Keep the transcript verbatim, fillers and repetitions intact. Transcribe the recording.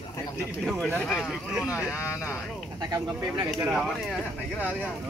Kata kamu kampe benar. Apa ni? Nak kira dia.